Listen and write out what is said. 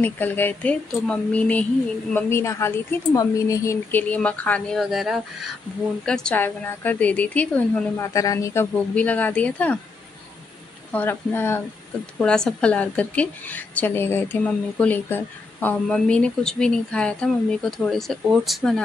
निकल गए थे। तो मम्मी नहा ली थी, तो मम्मी ने ही इनके लिए मखाने वगैरह भून कर चाय बनाकर दे दी थी। तो इन्होंने माता रानी का भोग भी लगा दिया था और अपना थोड़ा सा फलाहार करके चले गए थे मम्मी को लेकर। और मम्मी ने कुछ भी नहीं खाया था, मम्मी को थोड़े से ओट्स बना।